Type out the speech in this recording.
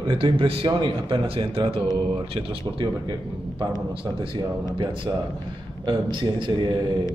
Le tue impressioni appena sei entrato al centro sportivo, perché Parma, nonostante sia una piazza sia in Serie